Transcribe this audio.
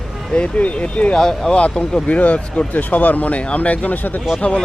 এটি আতঙ্ক বিরাজ করছে সবার মনে। আমরা একজনের সাথে কথা বলার।